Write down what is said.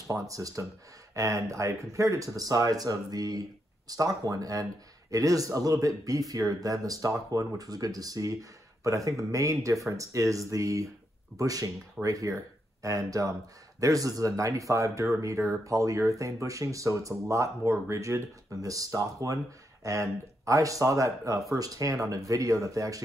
Response system. And I compared it to the size of the stock one, and it is a little bit beefier than the stock one, which was good to see. But I think the main difference is the bushing right here. And theirs is a 95 Durameter polyurethane bushing, so it's a lot more rigid than this stock one. And I saw that firsthand on a video that they actually